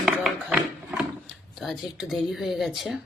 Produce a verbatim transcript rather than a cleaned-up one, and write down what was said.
জল খাই। তো আজ একটু দেরি হয়ে গেছে।